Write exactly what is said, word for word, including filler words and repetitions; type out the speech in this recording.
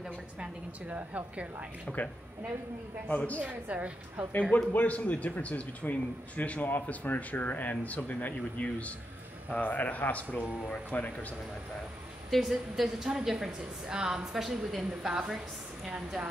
That we're expanding into the healthcare line. Okay. And everything that you guys see Oh, looks- here is our healthcare. And what, what are some of the differences between traditional office furniture and something that you would use uh, at a hospital or a clinic or something like that? There's a, there's a ton of differences, um, especially within the fabrics and uh,